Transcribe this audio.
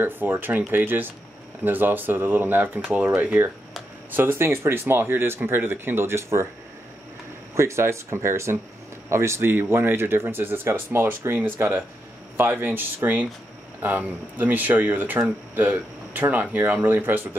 For turning pages, and there's also the little nav controller right here. So this thing is pretty small. Here it is compared to the Kindle, just for quick size comparison. Obviously, one major difference is it's got a smaller screen. It's got a 5-inch screen. Let me show you the turn on here. I'm really impressed with the